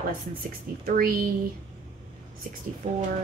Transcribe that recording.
Lesson 63, 64.